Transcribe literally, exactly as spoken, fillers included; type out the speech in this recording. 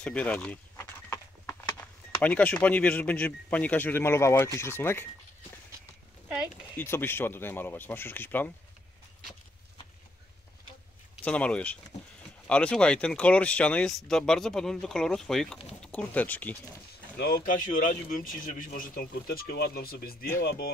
Sobie radzi. Pani Kasiu, pani wie, że będzie pani Kasiu tutaj malowała jakiś rysunek? Tak. I co byś chciała tutaj malować? Masz już jakiś plan? Co namalujesz? Ale słuchaj, ten kolor ściany jest do, bardzo podobny do koloru twojej kurteczki. No Kasiu, radziłbym ci, żebyś może tą kurteczkę ładną sobie zdjęła, bo